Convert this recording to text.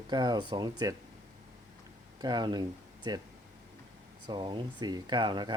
927 917 249 นะครับ